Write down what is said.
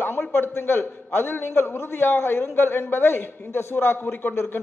அமுல்படுத்துங்கள், அதில் நீங்கள் உறுதியாக இருங்கள் என்பதை இந்த சூரா கூறிக்கொண்டிருக்கின்றது.